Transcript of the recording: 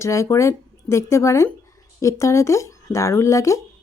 Try করে দেখতে পারেন, ইফতারেতে দারুণ লাগে।